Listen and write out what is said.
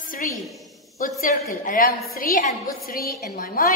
3. Put circle around 3 and put 3 in my mind.